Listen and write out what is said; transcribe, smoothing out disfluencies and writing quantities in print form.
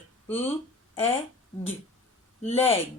L, E, G. Leg.